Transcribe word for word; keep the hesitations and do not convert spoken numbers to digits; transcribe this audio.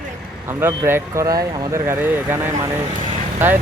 আমরা ব্রেক করাই আমাদের গাড়ি এখানে মানে। তাই।